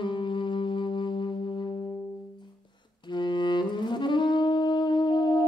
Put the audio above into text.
(no speech)